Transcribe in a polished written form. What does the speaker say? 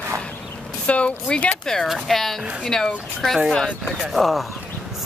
So we get there, and you know, Chris had, okay. Oh.